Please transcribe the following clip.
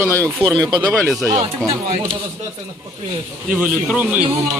В форме подавали заявку? І в електронній, і в.